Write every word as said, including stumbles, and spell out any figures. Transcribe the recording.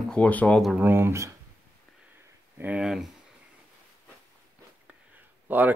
Of course, all the rooms, and a lot of